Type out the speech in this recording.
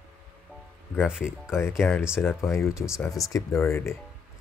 Graphic, because you can't really say that on YouTube, so I have to skip the word there.